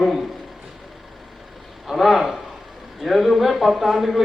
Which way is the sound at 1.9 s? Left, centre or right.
Centre.